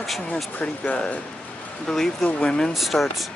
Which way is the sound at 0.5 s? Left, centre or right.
Left.